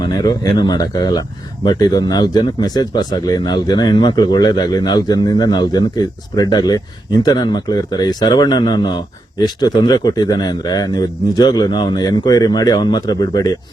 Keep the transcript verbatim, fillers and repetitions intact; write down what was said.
ಮನೆಯವರು ಏನು ಮಾಡೋಕ್ಕಾಗಲ್ಲ. ಬಟ್ ಇದೊಂದು ನಾಲ್ಕು ಜನಕ್ಕೆ ಮೆಸೇಜ್ ಪಾಸ್ ಆಗಲಿ, ನಾಲ್ಕು ಜನ ಹೆಣ್ಮಕ್ಳಿಗೆ ಒಳ್ಳೇದಾಗ್ಲಿ, ನಾಲ್ಕು ಜನದಿಂದ ನಾಲ್ಕು ಜನಕ್ಕೆ ಸ್ಪ್ರೆಡ್ ಆಗಲಿ. ಇಂಥ ನನ್ನ ಮಕ್ಳು ಇರ್ತಾರೆ. ಈ ಸರವಣ್ಣನನ್ನು ಎಷ್ಟು ತೊಂದರೆ ಕೊಟ್ಟಿದ್ದಾನೆ ಅಂದ್ರೆ, ನೀವು ನಿಜವಾಗ್ಲೂ ಅವನ ಎನ್ಕ್ವೈರಿ ಮಾಡಿ ಅವನ್ ಮಾತ್ರ ಬಿಡಬೇಡಿ.